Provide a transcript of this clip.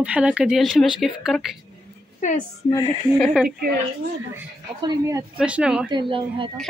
بحال هكا ديال باش كيفكرك. فاس مالك ديك قولي لي. باش شنو؟ نوتيلا وهذا.